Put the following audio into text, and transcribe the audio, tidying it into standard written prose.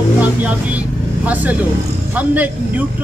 कामयाबी हासिल हो। हमने एक न्यूट्रल।